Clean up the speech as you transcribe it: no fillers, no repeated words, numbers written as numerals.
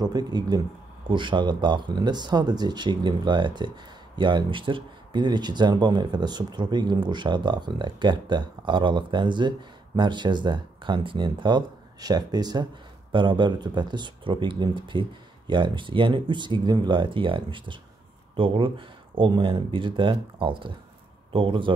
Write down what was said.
Tropik iqlim qurşağı daxilində sadəcə iki iqlim vilayəti yayılmışdır. Bilirik ki, Cənubi Amerikada subtropik iqlim qurşağı daxilində qərbdə Aralıq dənizi, mərkəzdə kontinental, şərqdə isə bərabər rütubətli subtropik iqlim tipi yayılmışdır. Yəni 3 iqlim vilayəti yayılmışdır. Doğru olmayanın biri də 6. Doğru cavab.